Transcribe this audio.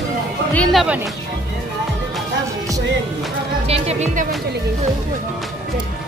বৃন্দাবনে ট্রেনটা বৃন্দাবন চলে গিয়েছে।